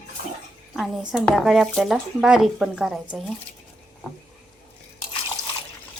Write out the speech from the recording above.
आणि संध्याकाळी आपल्याला बारीक पण करायचं आहे.